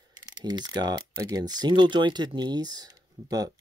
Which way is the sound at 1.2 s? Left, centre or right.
Right.